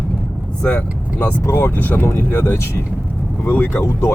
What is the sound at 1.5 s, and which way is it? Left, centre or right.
Speech, left.